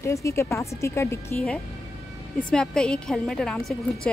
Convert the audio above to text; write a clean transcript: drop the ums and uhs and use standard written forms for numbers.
Litres की capacity का dicky है, इसमें आपका एक हेलमेट आराम से घुस जाए।